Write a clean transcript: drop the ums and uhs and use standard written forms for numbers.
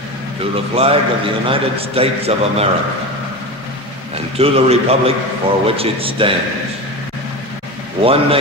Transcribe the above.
To the flag of the United States of America and to the republic for which it stands, one